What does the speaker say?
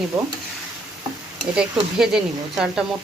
নিব, এটা একটু ভেজে নিব। চালটা।